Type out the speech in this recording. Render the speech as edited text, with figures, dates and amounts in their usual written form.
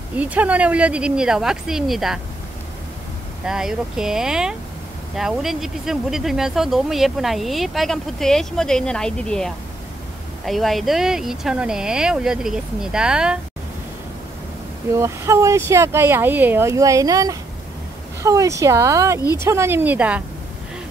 2,000원에 올려드립니다. 왁스입니다. 자, 요렇게. 자, 오렌지 빛은 물이 들면서 너무 예쁜 아이, 빨간 포트에 심어져 있는 아이들이에요. 자, 이 아이들 2,000원에 올려드리겠습니다. 요 하월시아과의 아이예요. 이 아이는 하월시아 2,000원입니다.